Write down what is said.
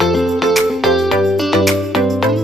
(no speech)